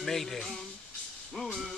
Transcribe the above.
Mayday.